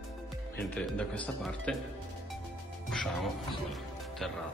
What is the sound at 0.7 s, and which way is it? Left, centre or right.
Speech, centre.